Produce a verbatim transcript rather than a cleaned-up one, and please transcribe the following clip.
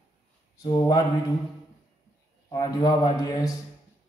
So what do we do? Our dy over dx.